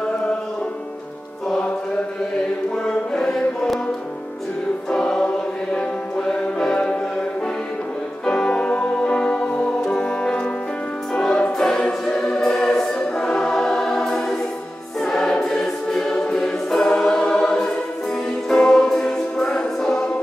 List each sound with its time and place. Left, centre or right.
2.7 s music: centre
4.9 s music: centre
8.3 s music: centre
11.1 s choir: centre
18.5 s music: centre